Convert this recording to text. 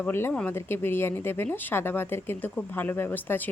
বললাম আমাদেরকে বিরিয়ানি দেবে না, সাদা ভাতের কিন্তু খুব ভালো ব্যবস্থা ছিল।